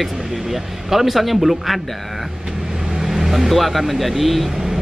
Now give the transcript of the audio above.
Seperti itu ya. Kalau misalnya belum ada, tentu akan menjadi